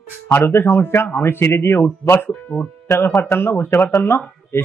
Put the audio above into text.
হাঁটুতে সমস্যা, আমি সিঁড়ি দিয়ে উঠতে পারতাম না, বসতে পারতাম না। এই।